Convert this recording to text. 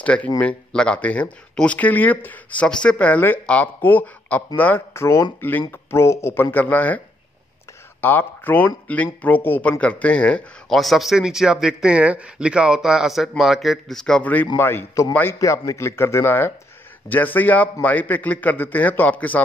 Stacking में लगाते हैं। तो उसके लिए सबसे पहले आपको अपना Tron link pro open करना है। आप Tron link pro को ओपन करते हैं और सबसे नीचे आप देखते हैं लिखा होता है asset market discovery माई, तो माई पे आपने क्लिक कर देना है। जैसे ही आप माई पे क्लिक कर देते हैं तो आपके सामने